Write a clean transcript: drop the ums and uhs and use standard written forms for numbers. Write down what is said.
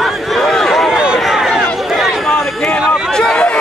Come on again, up.